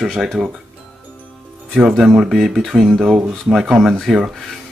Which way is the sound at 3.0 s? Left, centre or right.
Centre.